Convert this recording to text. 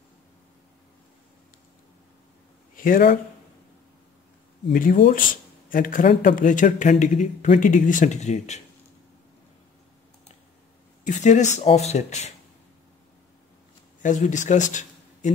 Here are millivolts and current temperature 10 degree, 20 degree centigrade. If there is offset, as we discussed in